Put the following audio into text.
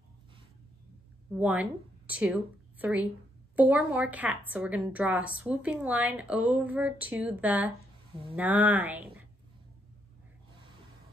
1, 2, 3, 4 more cats. So we're going to draw a swooping line over to the 9.